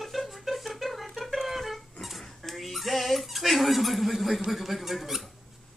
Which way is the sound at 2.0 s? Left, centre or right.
Centre.